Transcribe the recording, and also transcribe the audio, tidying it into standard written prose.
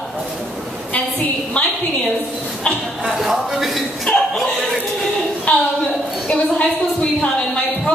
And see, my thing is, it was a high school sweetheart, and my problem.